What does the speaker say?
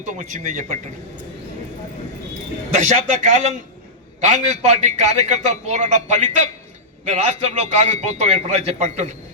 వచ్చింది చెప్పంటున్నాను. దశాబ్ద కాలం కాంగ్రెస్ పార్టీ కార్యకర్తల పోరాట ఫలితం రాష్ట్రంలో కాంగ్రెస్ ప్రభుత్వం ఏర్పడాలని చెప్పంటున్నాను.